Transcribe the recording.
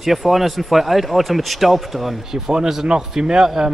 Hier vorne ist ein voll Altauto mit Staub dran. Hier vorne sind noch viel mehr